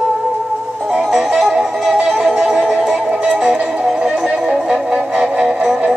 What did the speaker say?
(no speech)